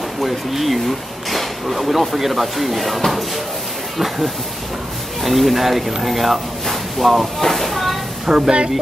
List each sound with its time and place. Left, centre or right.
0.2 s speech: centre
5.2 s speech: centre
7.4 s a sound: centre
8.3 s speech: right